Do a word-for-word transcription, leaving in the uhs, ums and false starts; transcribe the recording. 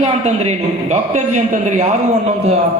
ಅಂತಂದ್ರೇನು, doctor G ಅಂತಂದ್ರೆ ಯಾರು ಅನ್ನುವಂತಹ.